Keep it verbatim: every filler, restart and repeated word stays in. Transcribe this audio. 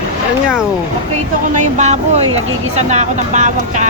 Ayan nga, oh. Paprito ko na yung baboy. Nagigisa na ako ng bawang tsaka.